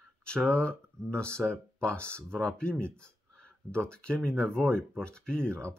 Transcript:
Që nëse pas vrapimit do të kemi nevojë për të pirë.